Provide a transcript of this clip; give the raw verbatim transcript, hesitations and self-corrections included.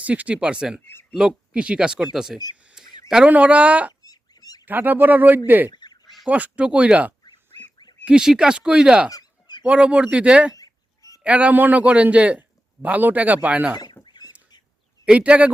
Sixty percent লোক কৃষিকাজ করতেছে, কারণ ওরা ঠাটা পড়া রোদ্দে কষ্ট কইরা কৃষিকাজ কইরা পরবর্তীতে এরা মনে করেন যে ভালো টাকা পায় না। এই টাকা।